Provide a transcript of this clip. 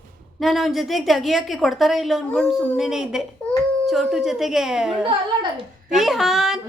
ನಾನು ಅವನ ಜೊತೆಗೆ ತೆಗಿಯೋಕ್ಕೆ ಕೊಡ್ತಾರ ಇಲ್ಲ ಅಂದ್ಕೊಂಡು ಸುಮ್ಮನೆ ಇದ್ದೆ. ಚೋಟು ಜೊತೆಗೆ. ವಿಹಾನ್.